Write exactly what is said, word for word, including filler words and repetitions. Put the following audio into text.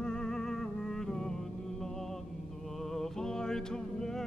Lande weit weg.